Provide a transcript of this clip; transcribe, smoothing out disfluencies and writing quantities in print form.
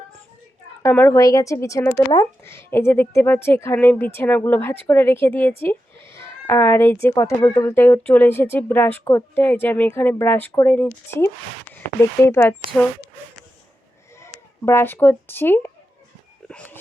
আমার হয়ে গেছে বিছানা তোলা। এই যে দেখতে পাচ্ছ এখানে বিছানাগুলো ভাঁজ করে রেখে দিয়েছি। আর এই যে কথা বলতে বলতে চলে এসেছি ব্রাশ করতে। এই যে আমি এখানে ব্রাশ করে নিচ্ছি, দেখতেই পাচ্ছ ব্রাশ করছি।